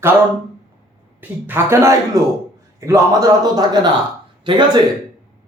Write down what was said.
কারণ ঠিক থাকে না এগুলো, এগুলো আমাদের হাতেও থাকে না, ঠিক আছে?